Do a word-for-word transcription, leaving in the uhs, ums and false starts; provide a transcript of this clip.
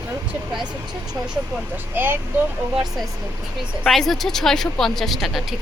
হচ্ছে প্রাইস হচ্ছে ছয়শো পঞ্চাশ, একদম ওভার সাইজ কিন্তু, free size. Price হচ্ছে ছয়শো পঞ্চাশ টাকা, ঠিক।